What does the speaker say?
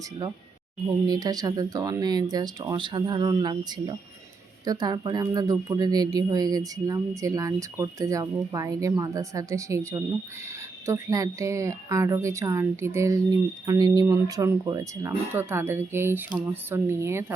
ছিল। ঘুগনিটার সাথে তো মানে জাস্ট অসাধারণ লাগছিল। তো তারপরে আমরা দুপুরে রেডি হয়ে গেছিলাম যে লাঞ্চ করতে যাব বাইরে মাদারসাটে, সেই জন্য। তো ফ্ল্যাটে আরও কিছু আন্টিদের মানে নিমন্ত্রণ করেছিলাম, তো তাদেরকে এই সমস্ত নিয়ে।